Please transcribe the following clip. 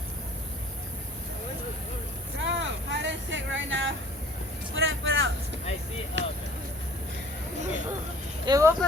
No, hide and seek right now. Put out, put out. I see. Oh, okay. It will.